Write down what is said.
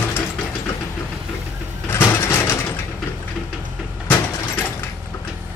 (no speech)